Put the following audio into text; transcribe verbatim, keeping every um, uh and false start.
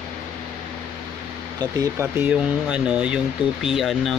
Pati, pati yung ano, yung tupian ng